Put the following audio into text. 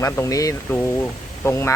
นั้นตรงนี้ดูตรงน้